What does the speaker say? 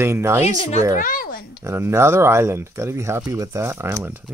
A nice rare. Island. And another island. Got to be happy with that island.